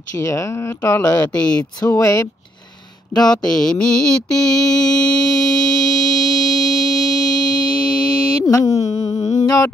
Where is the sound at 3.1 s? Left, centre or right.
Left.